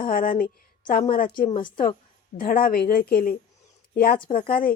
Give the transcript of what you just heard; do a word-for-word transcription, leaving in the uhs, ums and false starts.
प्रहाराने चामराचे मस्तक धडा वेगळे केले. याच प्रकारे.